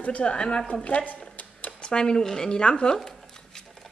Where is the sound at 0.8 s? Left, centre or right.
Left.